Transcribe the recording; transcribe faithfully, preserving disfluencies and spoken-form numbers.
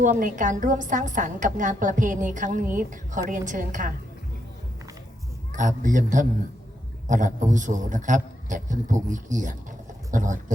ร่วมในการร่วมสร้างสรรค์กับงานประเพณีครั้งนี้ ขอเรียนเชิญค่ะ กราบเรียนท่าน ปลัดอาวุโสนะครับแขกท่านผู้มีเกียรติตลอดจน